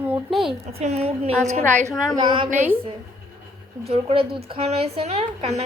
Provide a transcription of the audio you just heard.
Mood নেই। আজকে mood নেই। আজকে রাইসোনার মুড নেই। জোর করে দুধ খাওয়ানো হয়েছে না, কান্না।